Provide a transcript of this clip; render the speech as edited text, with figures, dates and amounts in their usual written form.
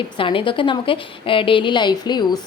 ടിപ്സാണ്. ഇതൊക്കെ നമുക്ക് ഡെയിലി ലൈഫിൽ യൂസ്.